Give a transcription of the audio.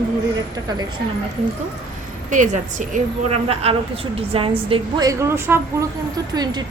ভরির একটা কালেকশন আমরা কিন্তু পেয়ে যাচ্ছি। এরপর আমরা আরও কিছু ডিজাইনস দেখব। এগুলো সবগুলো কিন্তু 22।